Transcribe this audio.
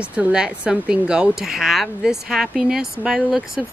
To let something go, to have this happiness by the looks of